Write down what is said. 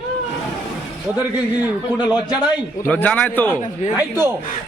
ওদেরকে কি কোনো লজ্জা নাই? লজ্জা নাই তো। নাই তো।